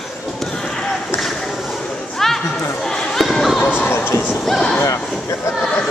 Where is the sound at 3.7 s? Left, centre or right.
Left.